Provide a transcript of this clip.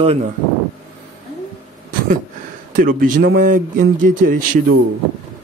Té lé oblizé, non, moin, in gété alé shé do.